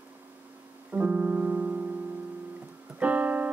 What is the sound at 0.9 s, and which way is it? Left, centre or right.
Music, right.